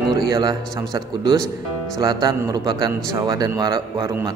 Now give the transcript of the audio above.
Timur ialah Samsat Kudus, selatan merupakan sawah dan warung makan.